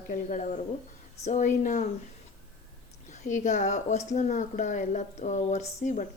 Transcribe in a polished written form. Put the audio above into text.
ಕೆಳಗಡೆವರೆಗೂ. So ಇನ್ನು ಈಗ ಹೊಸ್ಲನ್ನ ಕೂಡ ಎಲ್ಲ ಒರೆಸಿ.